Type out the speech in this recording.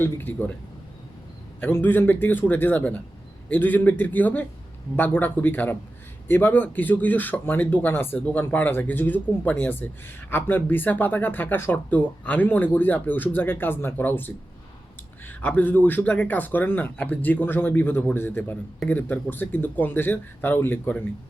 বিক্রি করে। এখন দুইজন ব্যক্তিকে ছুটাতে যাবে না, এই দুইজন ব্যক্তির কী হবে? ভাগ্যটা খুবই খারাপ। এভাবে কিছু কিছু মানে দোকান আছে, দোকানপাট আছে, কিছু কিছু কোম্পানি আছে, আপনার ভিসা পাতাকা থাকা সত্ত্বেও আমি মনে করি যে আপনি ওইসব জায়গায় কাজ না করা উচিত। আপনি যদি ওইসব জায়গায় কাজ করেন না, আপনি যে কোনো সময় বিপদে পড়ে যেতে পারেন। গ্রেপ্তার করছে, কিন্তু কোন দেশের তারা উল্লেখ করেনি।